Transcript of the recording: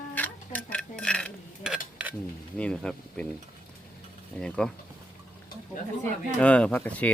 ใส่ผักเส้นมาอีก นี่นะครับ เป๋นอะหยังก็ เออ ผักกระเฉด